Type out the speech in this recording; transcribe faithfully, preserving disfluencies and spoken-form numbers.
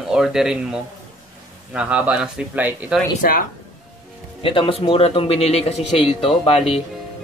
Orderin mo na haba ng strip light. Ito rin isa. Ito, mas mura itong binili kasi sale to. Bali,